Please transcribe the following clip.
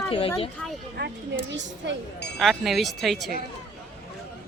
વાગ્યા? 8:20 થઈ. 8:20 થઈ છે.